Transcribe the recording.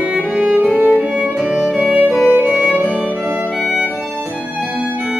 (no speech)